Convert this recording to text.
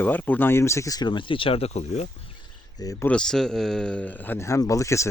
Var. Buradan 28 kilometre içeride kalıyor. Burası hani hem Balıkesir.